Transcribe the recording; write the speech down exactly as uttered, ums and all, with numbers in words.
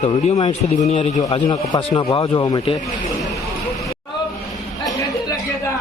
તો વિડીયોમાં એન્ડ સુધી બન્યા રહીજો આજના કપાસના ભાવ જોવા માટે.